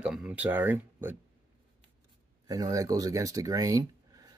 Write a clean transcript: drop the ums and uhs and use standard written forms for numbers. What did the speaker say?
I'm sorry, but I know that goes against the grain.